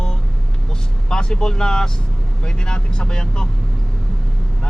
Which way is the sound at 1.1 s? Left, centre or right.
Centre.